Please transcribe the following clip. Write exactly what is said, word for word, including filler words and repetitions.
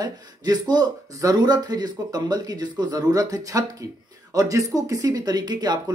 जिसको जरूरत है, जिसको कंबल की, जिसको जरूरत है छत की, और जिसको किसी भी तरीके के आपको।